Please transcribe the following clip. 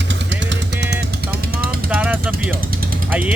જેવી રીતે તમામ ધારાસભ્ય આ.